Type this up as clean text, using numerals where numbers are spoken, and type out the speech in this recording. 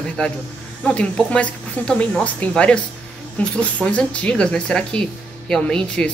Na verdade, ó. Não, tem um pouco mais aqui pro fundo também. Nossa, tem várias construções antigas, né? Será que realmente